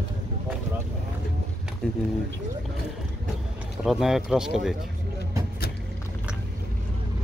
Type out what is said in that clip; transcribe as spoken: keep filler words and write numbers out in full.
Родная краска дейт.